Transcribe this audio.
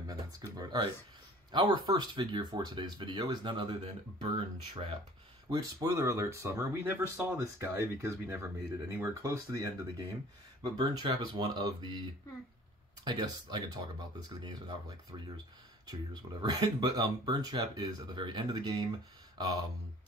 Minutes. Good lord. All right. Our first figure for today's video is none other than Burntrap. Which, spoiler alert, Summer, we never saw this guy because we never made it anywhere close to the end of the game. But Burntrap is one of the... I guess I can talk about this because the game's been out for like 3 years, 2 years, whatever. But Burntrap is at the very end of the game.